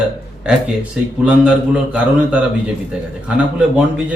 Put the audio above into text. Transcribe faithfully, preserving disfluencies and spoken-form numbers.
একে সেই কুলাঙ্গারগুলোর কারণে তারা বিজেপিতে গেছে। খানাকুলে বন্ড বিজেপি।